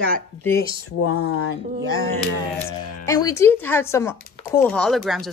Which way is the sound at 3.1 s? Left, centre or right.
Centre.